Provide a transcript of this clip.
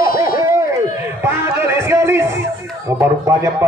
Pagelis-gelis. Rupanya.